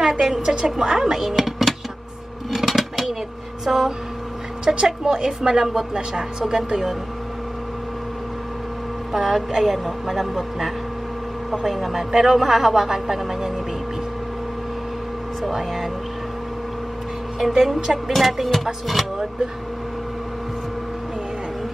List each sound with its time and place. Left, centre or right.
0.0 s speech: centre
2.5 s a sound: centre
3.6 s a woman's voice: centre
4.7 s a woman's voice: right
6.4 s a woman's voice: centre
9.1 s a woman's voice: centre
11.7 s a woman's voice: centre
15.4 s a man's voice: centre
17.4 s a woman's voice: centre
18.1 s a man's voice: centre